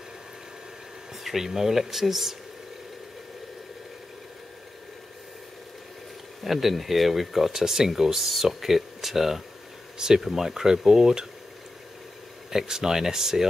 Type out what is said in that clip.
Three Molexes. And in here we've got a single socket Supermicro board, X9SCI.